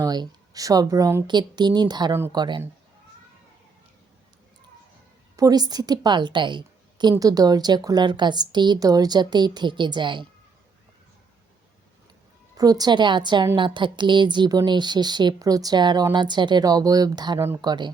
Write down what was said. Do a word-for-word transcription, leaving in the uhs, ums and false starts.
নয়, সব রঙকে তিনি ধারণ করেন। পরিস্থিতি পাল্টায়, কিন্তু দরজা খোলার কাজটি দরজাতেই থেকে যায়। প্রচারে আচার না থাকলে জীবনে এসে সে প্রচার অনাচারের অবয়ব ধারণ করে।